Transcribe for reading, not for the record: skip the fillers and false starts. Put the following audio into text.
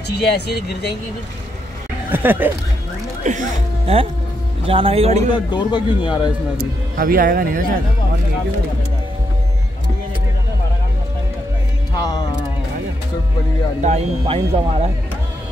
चीजें ऐसी गिर जाएंगी फिर। हैं? जाना है गाड़ी में। डोर का क्यों नहीं आ रहा है इसमें अभी? अभी आएगा नहीं ना शायद। और हाँ, स्विफ्ट बनी आ रही है। टाइम टाइम कम आ रहा है।